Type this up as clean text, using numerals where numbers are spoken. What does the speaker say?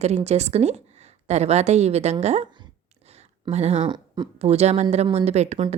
అలంకరించేసుకుని తర్వాత ఈ విధంగా మనం పూజా మందిరం ముందు పెట్టుకుంటున్నాం.